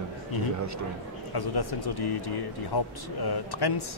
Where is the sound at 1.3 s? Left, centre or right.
Left.